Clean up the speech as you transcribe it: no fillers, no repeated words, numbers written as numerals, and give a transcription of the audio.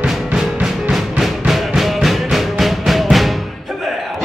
(no speech)